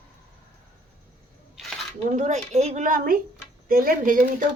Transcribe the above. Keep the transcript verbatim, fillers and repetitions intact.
বন্ধুরা, এইগুলো আমি তেলে ভেজে নিতেও।